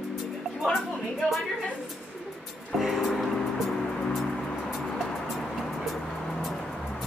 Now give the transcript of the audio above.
You want a flamingo on your head?